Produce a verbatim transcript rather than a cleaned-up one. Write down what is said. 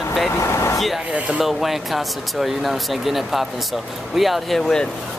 Baby. Yeah, out here at the Lil Wayne concert tour, you know what I'm saying, getting it popping. So we out here with